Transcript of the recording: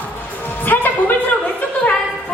살짝 몸을 틀어 왼쪽도.